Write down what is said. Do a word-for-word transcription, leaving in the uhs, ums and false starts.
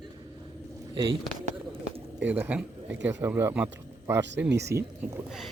এই এই দেখেন, এই ক্যাফে আমরা মাত্র পারছে নিছি।